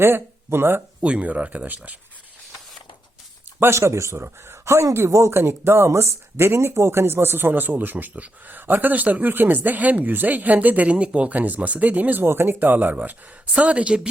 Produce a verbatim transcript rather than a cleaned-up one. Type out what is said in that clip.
De buna uymuyor arkadaşlar. Başka bir soru. Hangi volkanik dağımız derinlik volkanizması sonrası oluşmuştur? Arkadaşlar, ülkemizde hem yüzey hem de derinlik volkanizması dediğimiz volkanik dağlar var. Sadece bir